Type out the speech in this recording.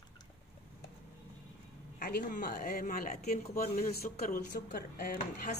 عليهم معلقتين كبار من السكر، والسكر حسب.